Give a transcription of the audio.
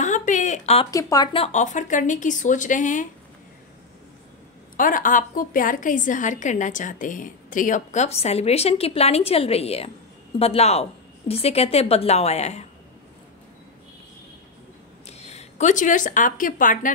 यहाँ पे आपके पार्टनर ऑफर करने की सोच रहे हैं और आपको प्यार का इजहार करना चाहते हैं। Three of cup, celebration की प्लानिंग चल रही है। बदलाव जिसे कहते हैं, बदलाव आया है। कुछ व्यूअर्स आपके पार्टनर।